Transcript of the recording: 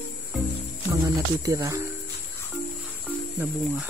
Mga natitira na bunga.